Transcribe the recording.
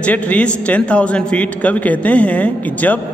Jet reach 10,000 feet, कवि कहते हैं कि जब